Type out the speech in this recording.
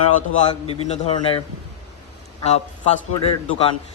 অথবা বিভিন্ন ধরনের ফাস্টফুডের দোকান।